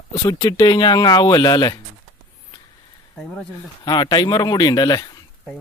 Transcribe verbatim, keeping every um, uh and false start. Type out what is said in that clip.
Switch ഇട്ട് കഴിഞ്ഞാൽ അങ്ങ് ആവുമല്ലോ അല്ലേ? ടൈമർ വെച്ചിട്ടുണ്ട്. ആ, ടൈമറും കൂടി ഉണ്ട് അല്ലേ?